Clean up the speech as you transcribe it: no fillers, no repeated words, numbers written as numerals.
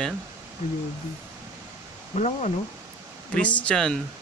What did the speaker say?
Yan? Ryobi. Walang ano? Christian.